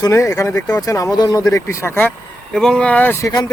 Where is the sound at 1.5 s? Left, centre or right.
Left.